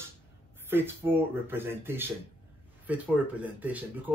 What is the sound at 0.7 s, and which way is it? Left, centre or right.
Speech, centre.